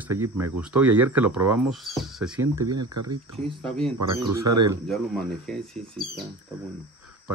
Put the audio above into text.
Este Jeep me gustó y ayer que lo probamos se siente bien el carrito. Sí, está bien. Para cruzar el... Ya lo manejé, sí, está bueno.